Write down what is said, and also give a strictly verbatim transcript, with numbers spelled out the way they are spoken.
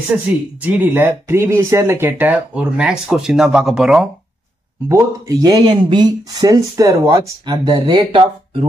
SSC ஜிடியில் previous இயர்ல கேட்ட ஒரு மேக்ஸ் கொஸ்டின் தான் பார்க்க போறோம். Both A and B sells their watch at the rate of.